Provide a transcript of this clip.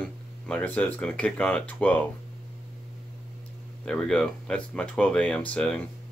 Like I said, it's going to kick on at 12. There we go. That's my 12 a.m. setting.